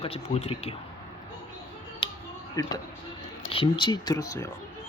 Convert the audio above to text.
까지 보여드릴게요. 일단 김치 들었어요.